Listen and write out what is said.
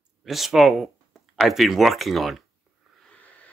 This is what I've been working on.